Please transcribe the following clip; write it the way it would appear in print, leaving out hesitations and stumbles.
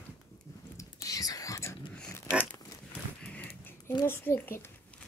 Some water. I must drink it.